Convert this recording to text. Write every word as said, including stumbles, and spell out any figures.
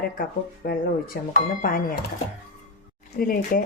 അര കപ്പ് വെള്ളം ഒഴിച്ച് നമുക്കൊന്ന് പാനിയാക്കാം. ഇതിലേക്ക്.